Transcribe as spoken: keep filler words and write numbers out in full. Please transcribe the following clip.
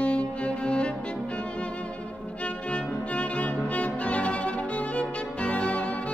(no speech)